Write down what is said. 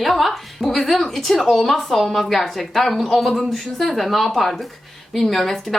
Ama bu bizim için olmazsa olmaz gerçekten. Bunun olmadığını düşünsenize ne yapardık? Bilmiyorum, eskiden.